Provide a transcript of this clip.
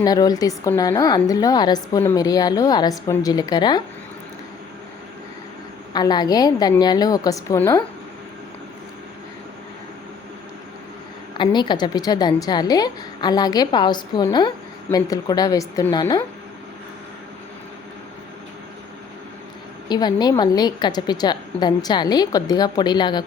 చిన్న రోల్ తీసుకున్నాను. అందులో అర స్పూన్ మిరియాలు, అర స్పూన్ జీలకర్ర, అలాగే ధనియాలు ఒక స్పూను, అన్నీ కచపిచ దంచాలి. అలాగే పావు స్పూను మెంతులు కూడా వేస్తున్నాను. ఇవన్నీ మళ్ళీ కచపిచ దంచాలి, కొద్దిగా పొడిలాగా.